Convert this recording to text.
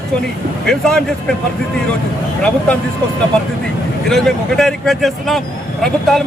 వ్యవసాయం చేసుకునే పరిస్థితి ఈరోజు ప్రభుత్వం తీసుకొస్తున్న పరిస్థితి. ఈరోజు మేము ఒకటే రిక్వెస్ట్ చేస్తున్నాం, ప్రభుత్వాలు.